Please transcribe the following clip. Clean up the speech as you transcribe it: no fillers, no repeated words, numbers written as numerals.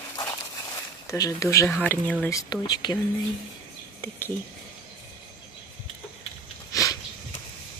Теж дуже гарні листочки в неї такі.